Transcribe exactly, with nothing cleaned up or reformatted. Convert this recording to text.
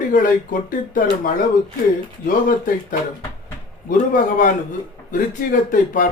கோடிகளை கொட்டித் தரும் அளவுக்கு யோகத்தை தரும். குரு பகவான் விருச்சிகத்தை.